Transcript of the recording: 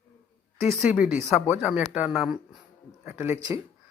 TCBD, suppose আমি একটা নাম একটা লিখছি।